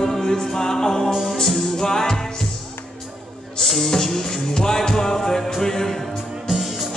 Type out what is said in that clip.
With my own two eyes, so you can wipe off that grin.